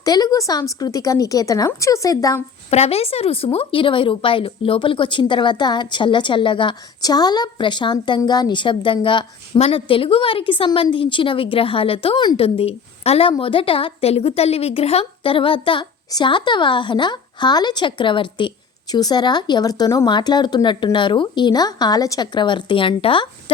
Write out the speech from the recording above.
తెలుగు సాంస్కృతిక నికేతనం చూసేద్దాం. ప్రవేశ రుసుము 20 రూపాయలు. లోపలికి వచ్చిన తర్వాత చల్ల చల్లగా, చాలా ప్రశాంతంగా, నిశ్శబ్దంగా మన తెలుగు వారికి సంబంధించిన విగ్రహాలతో ఉంటుంది. అలా మొదట తెలుగు తల్లి విగ్రహం, తర్వాత శాతవాహన హాల చక్రవర్తి. చూసారా, ఎవరితోనో మాట్లాడుతున్నట్టున్నారు. ఈయన హాల చక్రవర్తి అంట.